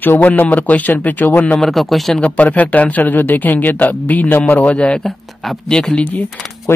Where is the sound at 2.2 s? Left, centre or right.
Left.